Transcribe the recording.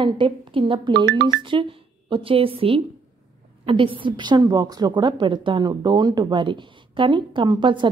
అంటే కింద ప్లేలిస్ట్ వచ్చేసి డిస్క్రిప్షన్ బాక్స్లో కూడా పెడతాను, don't worry. కానీ కంపల్సరీ.